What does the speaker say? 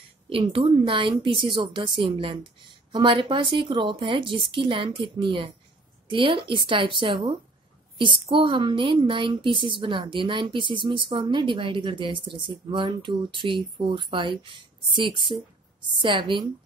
Into 9 pieces of the same length. हमारे पास एक रोप है जिसकी लेंथ इतनी है, क्लियर, इस टाइप से है वो। इसको हमने 9 पीसेस बना दिए, 9 पीसेस में इसको हमने डिवाइड कर दिया इस तरह से, 1 2 3 4 5 6 7।